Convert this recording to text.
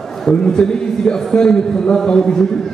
والمتميز بأفكاره الخلاقة.